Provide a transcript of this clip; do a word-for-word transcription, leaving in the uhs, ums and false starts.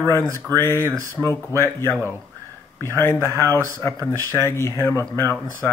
Runs gray, the smoke wet yellow. Behind the house, up in the shaggy hem of mountainside.